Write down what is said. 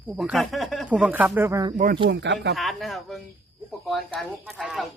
ผู้บังคับ ผู้บังคับด้วยบ่เป็นผู้กำกับครับ เบิ่งฐานนะครับเบิ่งอุปกรณ์การถ่ายทำ